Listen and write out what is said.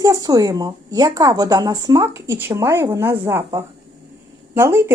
З'ясуємо, яка вода на смак і чи має вона запах. Налийте.